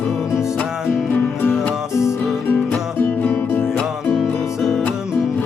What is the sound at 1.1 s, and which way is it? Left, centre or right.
Music, left.